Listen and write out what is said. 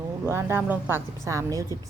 วด้ามรวมฝัก 13 นิ้ว